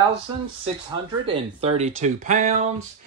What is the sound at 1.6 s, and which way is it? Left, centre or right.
Speech, centre.